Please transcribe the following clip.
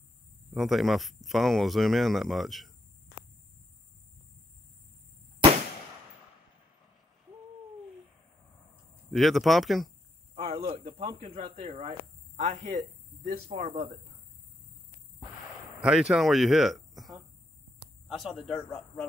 I don't think my phone will zoom in that much. You hit the pumpkin? All right, look, the pumpkin's right there, right? I hit this far above it. How you telling where you hit? Huh? I saw the dirt right.